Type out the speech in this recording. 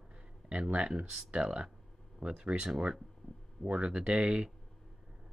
and Latin stella, with recent word of the day.